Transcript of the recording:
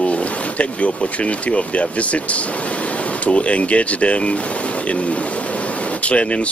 Take the opportunity of their visit to engage them in training.